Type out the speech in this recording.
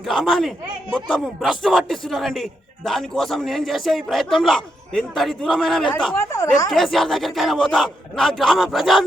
గ్రామాన్ని మొత్తము భ్రష్టు పట్టిస్తున్నారండి. దానికోసం నేను చేసే ఈ ప్రయత్నంలో ఎంతటి దూరమైనా వెళ్తా, రేపు కేసీఆర్ దగ్గరికైనా పోతా. నా గ్రామ ప్రజా.